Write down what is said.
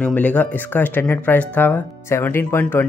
मिलेगा। इसका standard price था 17.